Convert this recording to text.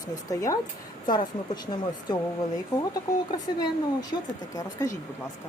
Стоять. Зараз ми почнемо з цього великого, такого красивенного. Що це таке? Розкажіть, будь ласка.